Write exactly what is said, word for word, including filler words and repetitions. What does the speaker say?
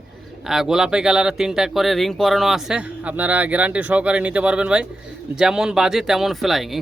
আহ, গোলাপি কালারের তিনটা করে রিং পরানো আছে। আপনারা গ্যারান্টি সহকারে নিতে পারবেন ভাই, যেমন বাজি তেমন ফ্লাইং।